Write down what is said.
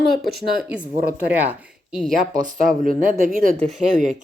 Ну, я починаю із воротаря. І я поставлю не Давіда Де Хею,